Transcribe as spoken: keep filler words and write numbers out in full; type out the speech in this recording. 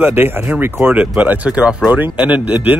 That day, I didn't record it, but I took it off-roading and it, it didn't.